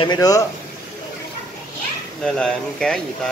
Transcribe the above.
Mấy đứa, đây là em cá gì ta?